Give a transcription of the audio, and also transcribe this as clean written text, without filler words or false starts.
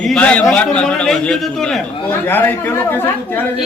કાયમ બાટલા ચડાવવા જેતપુર જતો ને. તો જ્યારે ઈ પેલો કેસ હતો ત્યારે જ.